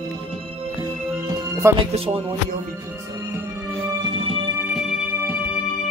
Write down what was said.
If I make this hole in one, you owe me pizza.